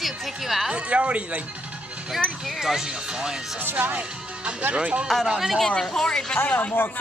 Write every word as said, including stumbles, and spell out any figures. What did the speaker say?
Do kick you out? You're already like, You're already here. Dodging a fine. So That's right. I'm gonna right. totally. And I'm You're gonna get more, and deported whether you like I'm more it or not.